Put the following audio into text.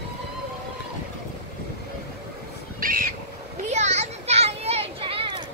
We are the Tiger.